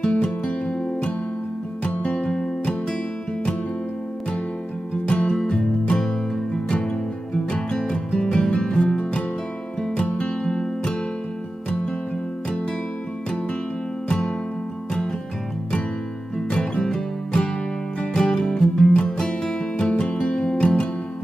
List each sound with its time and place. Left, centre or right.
0.0 s music: left
5.0 s music: left
10.4 s music: centre
14.0 s music: centre
16.3 s music: centre